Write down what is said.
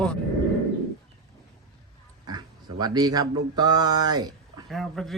อ่ะสวัสดีครับลุงต้อย ครับ